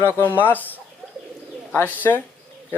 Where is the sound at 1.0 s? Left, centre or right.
Centre.